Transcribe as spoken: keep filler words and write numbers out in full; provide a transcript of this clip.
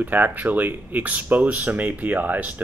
To actually expose some A P Is to